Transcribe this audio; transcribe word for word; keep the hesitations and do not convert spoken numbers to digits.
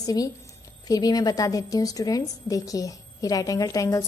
भी, फिर भी मैं बता देती हूँ स्टूडेंट्स। देखिए, ये right angle triangle.